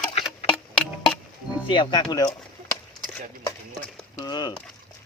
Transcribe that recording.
เสียบกักกูแล้ว แซ่บอยู่หมดถึงด้วย อืม